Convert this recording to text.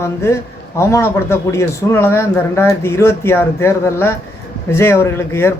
வந்து அவமானப்படுத்தக்கூடிய சூழ்நிலை தான் இந்த 2026 தேர்தலில் விஜய் அவர்களுக்கு.